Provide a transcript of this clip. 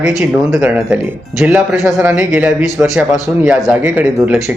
जागेची नोंद करण्यात आली. जिल्हा प्रशासनाने गेल्या 20 वर्षापासून या जागेकडे दुर्लक्ष.